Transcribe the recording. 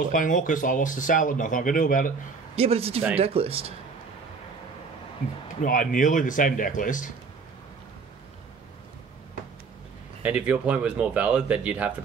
Was playing Orcust, I lost the salad, nothing I could do about it. Yeah, but it's a different deck list. No, I nearly the same deck list. And if your point was more valid, then you'd have to